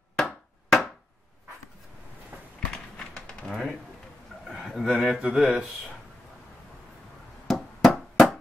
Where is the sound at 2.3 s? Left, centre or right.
Right.